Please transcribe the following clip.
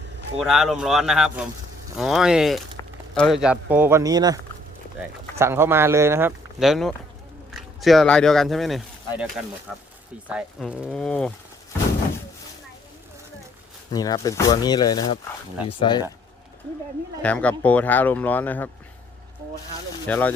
โปรท้าลมร้อนนะครับผม อ๋อเราจะจัดโปรวันนี้นะ ใช่ สั่งเข้ามาเลยนะครับ เดี๋ยวนู้นเสื้อลายเดียวกันใช่ไหมเนี่ย ลายเดียวกันหมดครับ free size โอ้นี่นะครับเป็นตัวนี้เลยนะครับ free size แถมกับโปรท้าลมร้อนนะครับ เดี๋ยวเรา